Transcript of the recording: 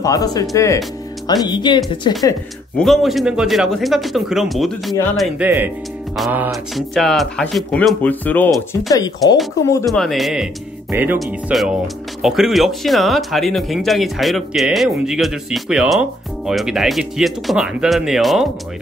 받았을 때 아니 이게 대체 뭐가 멋있는 거지 라고 생각했던 그런 모드 중에 하나인데, 아 진짜 다시 보면 볼수록 진짜 이 거호크 모드만의 매력이 있어요. 그리고 역시나 다리는 굉장히 자유롭게 움직여줄 수 있고요. 여기 날개 뒤에 뚜껑 안 닫았네요.